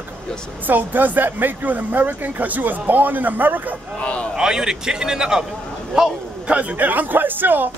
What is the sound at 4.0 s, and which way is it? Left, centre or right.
Speech, left.